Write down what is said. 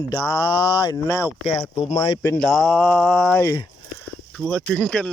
ได้ แนวแก้ตัวใหม่เป็นได้ ทั่วถึงกัน